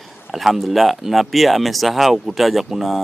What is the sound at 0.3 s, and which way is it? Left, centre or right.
Speech, centre.